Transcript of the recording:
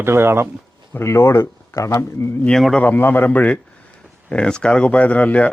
കാണാം ഒരു ലോഡ്. കാരണം ഇനി അങ്ങോട്ട് റംസാൻ വരുമ്പോൾ നിസ്കാര കുപ്പായത്തിന് വലിയ